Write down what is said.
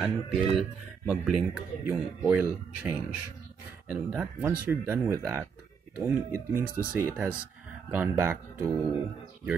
Until mag-blink yung oil change. And that once you're done with that, it means to say it has gone back to your